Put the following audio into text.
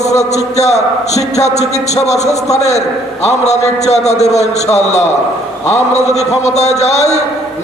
শিক্ষা, চিকিৎসা, বাসস্থানের আমরা নিশ্চয়তা দেব ইনশাআল্লাহ। আমরা যদি ক্ষমতায় যাই,